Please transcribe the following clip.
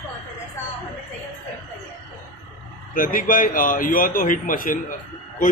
जैसा हमें चाहिए उसको हिट करिए। प्रतीक भाई, you are तो हिट मशीन। कोई।